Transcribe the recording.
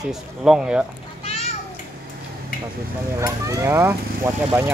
Sasis long ya. Sasisnya ini long punya, muatnya banyak.